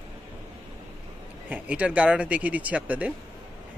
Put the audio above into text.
হ্যাঁ, এটার গাড়াটা দেখিয়ে দিচ্ছি আপনাদের।